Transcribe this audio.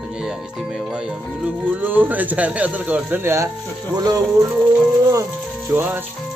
Yang istimewa ya, wulu-wulu jane Otter Golden ya. Wulu-wulu. Jos.